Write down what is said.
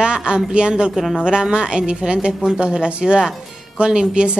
Ampliando el cronograma en diferentes puntos de la ciudad, con limpieza.